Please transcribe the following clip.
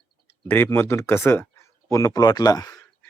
ड्रीपमधून कसं पूर्ण प्लॉटला.